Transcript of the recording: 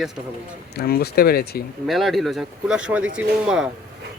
কথা বলছি। আমি বুঝতে পেরেছি। মেলা ঢিল হয়েছে, আমি খোলার সময় দেখছি উমা।